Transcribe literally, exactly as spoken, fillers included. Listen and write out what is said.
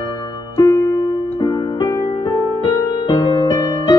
(no speech)